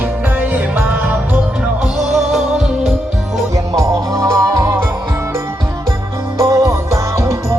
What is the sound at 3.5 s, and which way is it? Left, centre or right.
Music, right.